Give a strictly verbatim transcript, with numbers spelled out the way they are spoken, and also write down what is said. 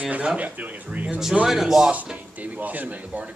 Stand up Yeah. Doing his reading. and join us. You Lost Me, David Kinnaman, Lost Me. the Barnacle.